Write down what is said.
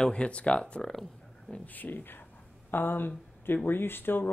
No hits got through. And she, were you still